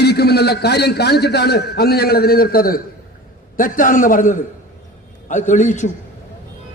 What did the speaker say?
ക്കുമെന്നുള്ള കാര്യം കാണിച്ചിട്ടാണ് അന്ന് ഞങ്ങൾ അതിനെ എതിർത്തത്, തെറ്റാണെന്ന് പറഞ്ഞത്. അത് തെളിയിച്ചു.